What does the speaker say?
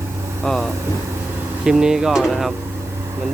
ก็ คลิปนี้ก็นะครับ เหมือน